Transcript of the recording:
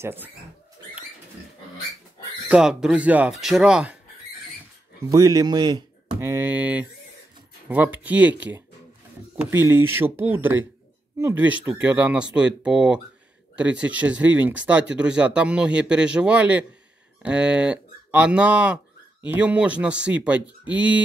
Так, друзья, вчера были мы в аптеке. Купили еще пудры. Ну, две штуки. Вот она стоит по 36 гривен. Кстати, друзья, там многие переживали. Ее можно сыпать и